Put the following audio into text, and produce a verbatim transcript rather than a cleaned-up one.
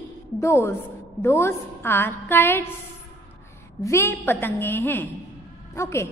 Those. Those are kites. वे पतंगे हैं। Okay.